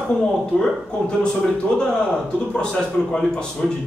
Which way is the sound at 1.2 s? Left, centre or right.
Centre.